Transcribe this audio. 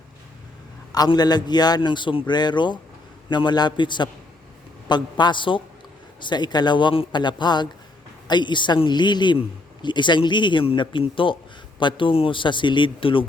Ang lalagyan ng sombrero na malapit sa pagpasok sa ikalawang palapag ay isang lihim na pinto patungo sa silid-tulugan.